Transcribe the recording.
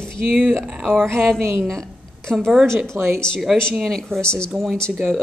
If you are having convergent plates, your oceanic crust is going to go